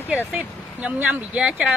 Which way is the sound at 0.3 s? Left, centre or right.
Centre.